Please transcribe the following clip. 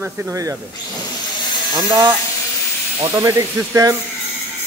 Machine হয়ে যাবে। আমরা অটোমেটিক সিস্টেম।